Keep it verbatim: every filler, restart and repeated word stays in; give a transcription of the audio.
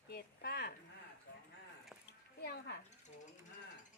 เจ็ดป้า ห้าสองห้า ยังค่ะ ศูนย์ห้า